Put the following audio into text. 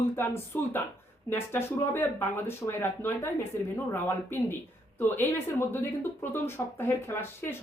মুলতান সুলতান। ম্যাচটা শুরু হবে বাংলাদেশ সময় রাত 9টায়, ম্যাচের ভেন্যু রাওয়ালপিন্ডি। তো এই ম্যাচের মধ্য দিয়ে কিন্তু প্রথম সপ্তাহের খেলা শেষ।